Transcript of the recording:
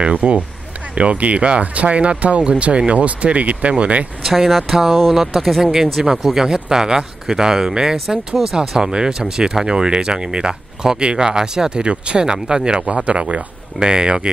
말고 여기가 차이나타운 근처에 있는 호스텔이기 때문에 차이나타운 어떻게 생긴지만 구경했다가 그 다음에 센토사 섬을 잠시 다녀올 예정입니다. 거기가 아시아 대륙 최남단이라고 하더라고요. 네, 여기.